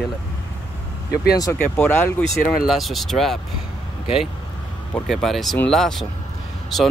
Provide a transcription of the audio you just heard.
Yo pienso que por algo hicieron el lazo strap, ¿ok? Porque parece un lazo. So,